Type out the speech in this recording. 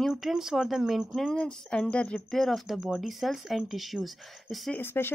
Nutrients for the maintenance and the repair of the body cells and tissues. इससे special.